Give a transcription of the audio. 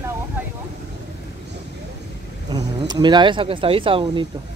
La hoja yo. Mira esa que está ahí, está bonito.